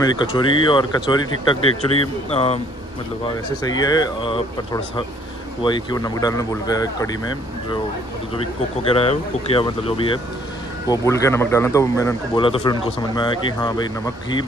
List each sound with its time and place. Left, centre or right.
0.0 s speech: centre
3.6 s speech: centre
5.6 s speech: centre
8.8 s speech: centre